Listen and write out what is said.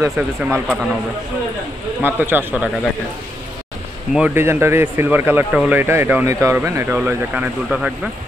সার্ভিসে মাল পাঠানো হবে, মাত্র 400 টাকা। দেখেন ময়ূর ডিজাইনটারই সিলভার কালারটা হলো এটা, এটাও নিতে পারবেন। এটা হলো এই যে কানের দুলটা থাকবে।